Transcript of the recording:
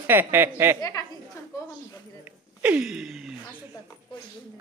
ଏ କାକି, କହନ।